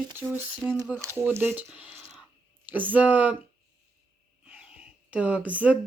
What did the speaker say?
Ось він виходить. Так, за